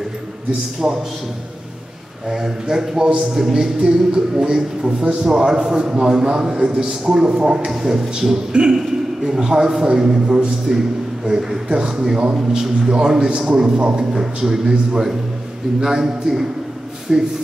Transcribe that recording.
Destruction. And that was the meeting with Professor Alfred Neumann at the School of Architecture in Haifa University, the Technion, which was the only school of architecture in Israel in 1950.